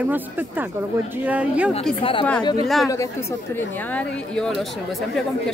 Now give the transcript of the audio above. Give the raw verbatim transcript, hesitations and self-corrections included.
È uno spettacolo, puoi girare gli occhi di qua, di Sara, proprio per là. Quello che tu sottolineavi, io lo scelgo sempre con piacere.